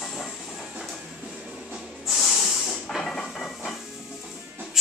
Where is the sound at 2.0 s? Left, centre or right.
Centre.